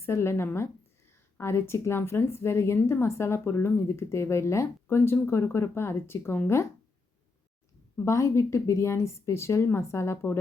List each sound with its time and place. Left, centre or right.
0.0 s speech: left
7.9 s speech: left